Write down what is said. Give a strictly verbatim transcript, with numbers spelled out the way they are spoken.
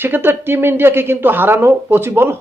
সেক্ষেত্রে টিম ইন্ডিয়াকে কিন্তু হারানো পসিবল।